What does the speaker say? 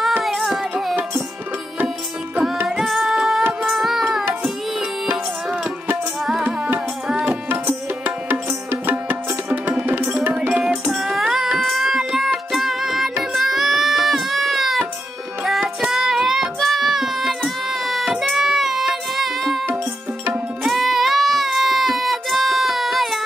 রে কি কর মাঝি। ওরে পালটান মার না চাহে পরাণে রে।